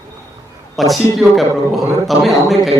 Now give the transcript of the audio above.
પછી કયો કે પ્રભુ, હવે તમે અમે કઈ.